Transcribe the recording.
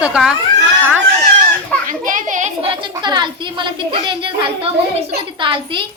का हा? आणि त्यावेळेस मला चक्कर आलती, मला किती डेंजर झालतं. मम्मी सुद्धा तिथं आलती.